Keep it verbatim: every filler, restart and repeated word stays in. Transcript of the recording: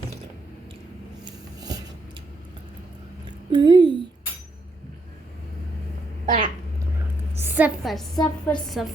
Iy. Sıfır, sıfır, sıfır.